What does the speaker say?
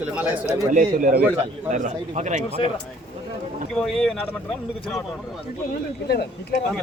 మల్లేశ్వరి రవి. పోయి నాటమంటారా, ముందుకు వచ్చి నాటమంటారా?